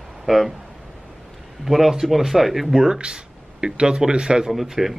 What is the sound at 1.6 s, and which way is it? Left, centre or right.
A man's voice, centre.